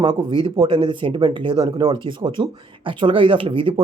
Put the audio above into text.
మాకు వీధి పోటు అనేది సెంటిమెంట్ లేదు అనుకునే వాళ్ళు తీసుకోవచ్చు. యాక్చువల్గా ఇది అసలు వీధి పోటు.